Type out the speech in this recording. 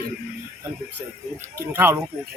ท่านปลุกเสกผมกินข้าวหลวงปู่แข็ง